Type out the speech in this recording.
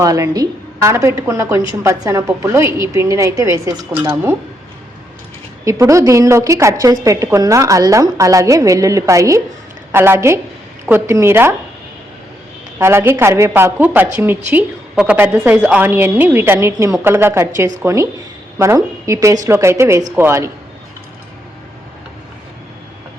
నానబెట్టుకున్న కొంచెం పచ్చెనపప్పులో ఈ పిండిని అయితే వేసేసుకుందాము. ఇప్పుడు దీనిలోకి కట్ చేసి పెట్టుకున్న అల్లం, అలాగే వెల్లుల్లిపాయి, అలాగే కొత్తిమీర, అలాగే కరివేపాకు, పచ్చిమిర్చి, ఒక పెద్ద సైజు ఆనియన్ని వీటన్నిటిని ముక్కలుగా కట్ చేసుకొని మనం ఈ పేస్ట్లోకి అయితే వేసుకోవాలి.